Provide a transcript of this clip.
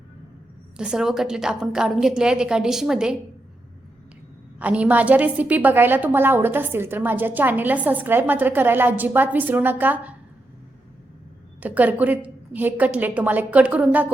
तर सर्व कटलेट आपण काढून घेतले आहेत एका डिशमध्ये. आणि माझ्या रेसिपी बघायला तुम्हाला आवडत असेल तर माझ्या चॅनेलला सबस्क्राईब मात्र करायला अजिबात विसरू नका. तर करकुरीत हे कटलेट तुम्हाला कट करून दाखव.